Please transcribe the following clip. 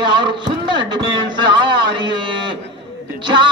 और सुंदर डिफेंस और ये।